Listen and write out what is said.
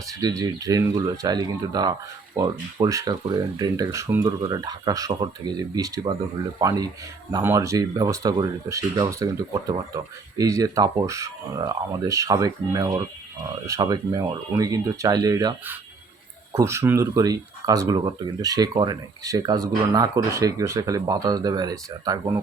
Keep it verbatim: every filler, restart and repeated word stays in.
সিটির যে ড্রেনগুলো চাইলে কিন্তু তারা পরিষ্কার করে ড্রেনটাকে সুন্দর করে ঢাকা শহর থেকে যে বৃষ্টিপাত হলে পানি নামার যেই ব্যবস্থা করে দিত, সেই ব্যবস্থা কিন্তু করতে পারতো। এই যে তাপস, আমাদের সাবেক মেয়র সাবেক মেয়র উনি কিন্তু চাইলে এটা খুব সুন্দর করেই কাজগুলো করতো, কিন্তু সে করে নাই। সে কাজগুলো না করে সে কী করছে, খালি বাতাস দিয়ে বেড়াইছে, তার কোনো।